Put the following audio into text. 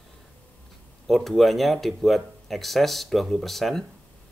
O2-nya dibuat ekses 20%.